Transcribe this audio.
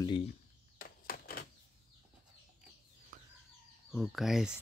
Oh guys.